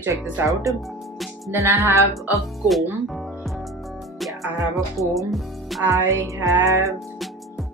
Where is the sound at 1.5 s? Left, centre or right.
Right.